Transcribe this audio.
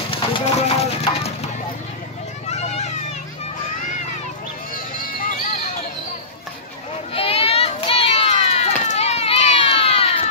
13.